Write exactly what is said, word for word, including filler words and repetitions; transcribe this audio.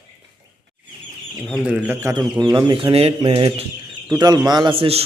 আলহামদুলিল্লাহ, কার্টুন করলাম। এখানে টোটাল মাল আছে।